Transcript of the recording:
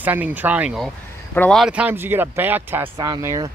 Ascending triangle. But a lot of times you get a back test on there.